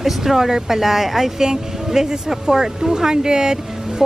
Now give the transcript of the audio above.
Stroller pala. I think this is for 200.